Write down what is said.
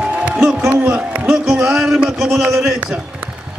No con arma como la derecha.